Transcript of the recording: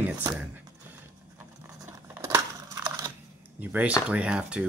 It's in. You basically have to